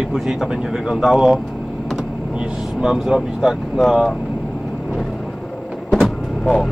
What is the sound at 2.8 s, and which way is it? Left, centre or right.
Speech, centre.